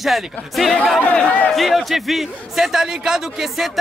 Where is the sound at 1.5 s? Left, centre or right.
Centre.